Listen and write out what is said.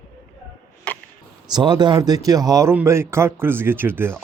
Sanader'deki Harun Bey kalp krizi geçirdi.